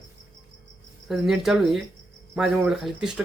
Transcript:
सध्या नेट चालू आहे. माझ्या मोबाईल खाली 30.